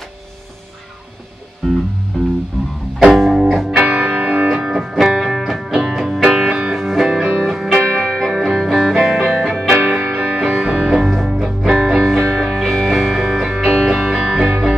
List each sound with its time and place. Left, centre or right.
1.6 s music: centre
3.0 s music: centre
3.7 s music: right
4.5 s music: centre
8.3 s music: centre
10.1 s music: right
11.0 s music: centre
12.1 s music: centre